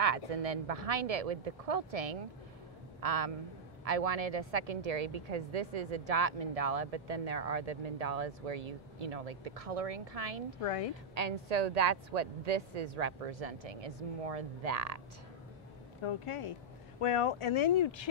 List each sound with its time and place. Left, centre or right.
0.0 s a woman's voice: right
10.6 s speech: left
11.1 s a woman's voice: right
16.0 s speech: left